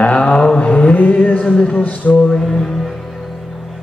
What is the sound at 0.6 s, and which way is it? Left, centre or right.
Mantra, left.